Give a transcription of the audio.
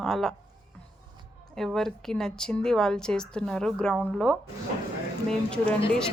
అలా ఎవరికి నచ్చింది వాళ్ళు చేస్తున్నారు గ్రౌండ్లో. మేము చూడండి.